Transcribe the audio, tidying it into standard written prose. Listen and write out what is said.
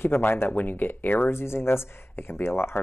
Keep in mind that when you get errors using this, it can be a lot harder.